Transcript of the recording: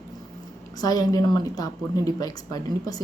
Sayang din naman itapon, hindi pa expired, hindi pa.